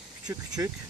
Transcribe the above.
Küçük küçük.